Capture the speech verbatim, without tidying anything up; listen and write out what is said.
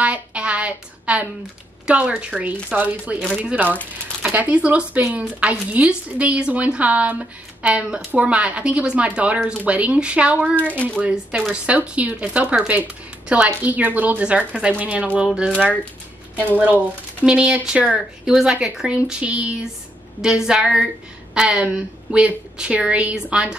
At um, Dollar Tree, so obviously everything's a dollar. I got these little spoons. I used these one time um, for my, I think it was my daughter's wedding shower, and it was, they were so cute and so perfect to like eat your little dessert, because they went in a little dessert and little miniature, it was like a cream cheese dessert um, with cherries on